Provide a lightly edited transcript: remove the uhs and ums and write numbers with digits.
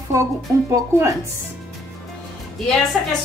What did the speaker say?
Fogo um pouco antes. E essa é a minha